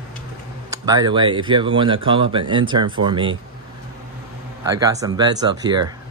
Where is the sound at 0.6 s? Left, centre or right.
Centre.